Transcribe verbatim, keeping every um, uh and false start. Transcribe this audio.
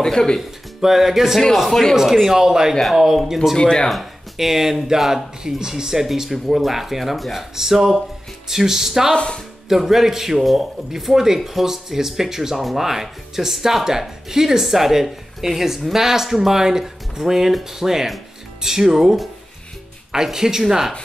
It could be. But I guess he was, he was getting all like yeah. all into it. Down. And uh, he, he said these people were laughing at him. Yeah. So to stop the ridicule, before they post his pictures online, to stop that, he decided in his mastermind grand plan to, I kid you not,